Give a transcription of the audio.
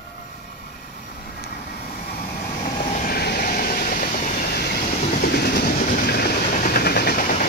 (no speech)